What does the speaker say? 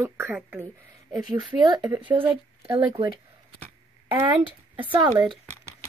Correctly. If it feels like a liquid and a solid,